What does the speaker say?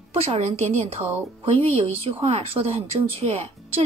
不少人点点头。魂玉有一句话说得很正确，这。